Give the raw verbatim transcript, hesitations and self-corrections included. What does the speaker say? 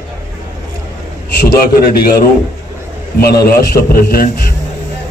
సుధాకర్ రెడ్డి గారు మన రాష్ట్ర ప్రెసిడెంట్.